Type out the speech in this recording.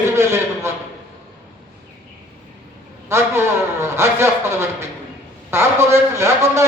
లేదు అని నాకు హాస్యాస్పదం అనిపించింది. కార్పొరేట్స్ లేకుండా.